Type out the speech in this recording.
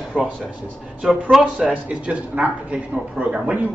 Processes. So a process is just an application or a program. When you